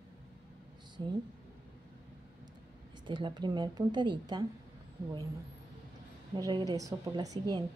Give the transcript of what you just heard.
¿Sí? Esta es la primera puntadita. Bueno, me regreso por la siguiente.